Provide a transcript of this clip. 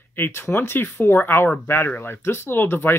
A 24-hour battery life. This little device